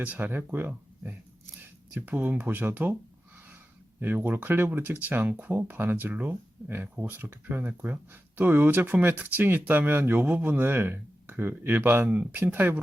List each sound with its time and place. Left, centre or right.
0.0 s speech: right
4.0 s speech: right
7.1 s speech: right
12.0 s speech: right